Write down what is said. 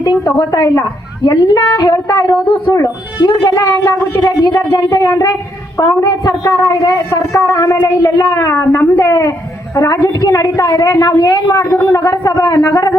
Meeting ತಗೋತಾ ಇಲ್ಲ. ಎಲ್ಲ ಹೇಳ್ತಾ ಇರೋದು ಸುಳ್ಳು. ಇವ್ರಿಗೆಲ್ಲ ಹೆಂಗಾಗ್ಬಿಟ್ಟಿದೆ ಬೀದರ್ ಜನತೆಗೆ ಅಂದ್ರೆ, ಕಾಂಗ್ರೆಸ್ ಸರ್ಕಾರ ಇದೆ ಸರ್ಕಾರ, ಆಮೇಲೆ ಇಲ್ಲೆಲ್ಲ ನಮ್ಮದೇ ರಾಜಕೀಯ ನಡೀತಾ ಇದೆ, ನಾವು ಏನು ಮಾಡಿದ್ರು ನಗರಸಭಾ ನಗರದ.